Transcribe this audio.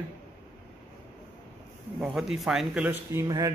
बहुत ही fine colour scheme है।